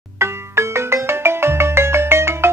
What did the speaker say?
(no speech)